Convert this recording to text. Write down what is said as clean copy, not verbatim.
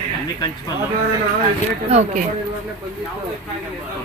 అన్ని కంచి పళ్ళు. ఓకే.